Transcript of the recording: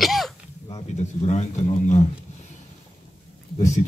Lapide sicuramente non restituisce.